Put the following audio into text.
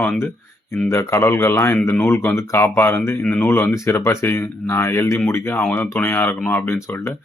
வந்து இந்த கடவுள்கள்லாம் இந்த நூலுக்கு வந்து காப்பாக இருந்து இந்த நூலை வந்து சிறப்பாக நான் எழுதி முடிக்க அவங்க தான் துணையாக இருக்கணும் அப்படின்னு சொல்லிட்டு.